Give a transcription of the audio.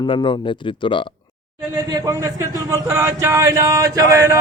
অন্যান্য নেতৃত্বরা। দিয়ে কংগ্রেসকে দুর্বল করা যায় না, যাবে না।